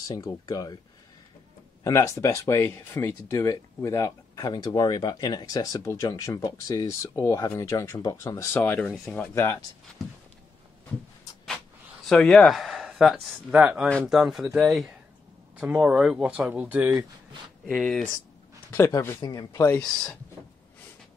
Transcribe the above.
Single go. And that's the best way for me to do it without having to worry about inaccessible junction boxes or having a junction box on the side or anything like that. So yeah, that's that. I am done for the day. Tomorrow what I will do is clip everything in place.